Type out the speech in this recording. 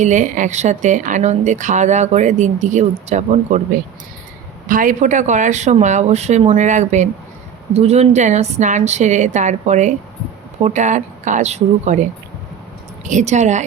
মিলে একসাথে আনন্দে খাওয়া দাওয়া করে দিনটিকে উদযাপন করবে। ভাইফোঁটা করার সময় অবশ্যই মনে রাখবেন, দুজন যেন স্নান সেরে তারপরে ফোঁটার কাজ শুরু করে। এছাড়া।